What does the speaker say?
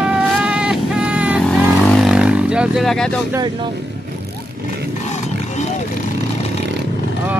Sila kay Dr. No?